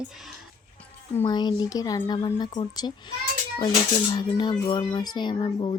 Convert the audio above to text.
মা এদিকে রান্না বান্না করছে, ওদিকে ভাগনা বরমশাই আমার বউ।